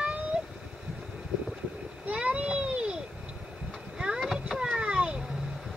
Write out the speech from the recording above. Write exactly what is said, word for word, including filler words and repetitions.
Daddy, I wanna try.